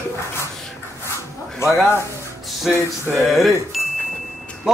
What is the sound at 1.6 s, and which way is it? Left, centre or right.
Speech, left.